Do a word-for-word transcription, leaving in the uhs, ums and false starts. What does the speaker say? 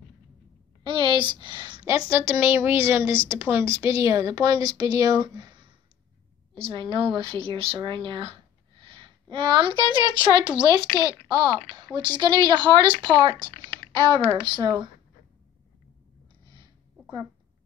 Anyways, that's not the main reason this is the point of this video. The point of this video is my Nova figure. So right now, now I'm gonna try to lift it up, which is gonna be the hardest part ever. So, oh crap.